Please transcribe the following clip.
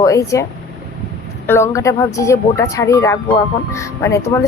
এই যে লঙ্কাটা ভাবছি যে বোটা ছাড়িয়ে রাখবো এখন, মানে তোমাদের।